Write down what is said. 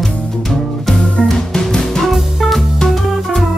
(no speech)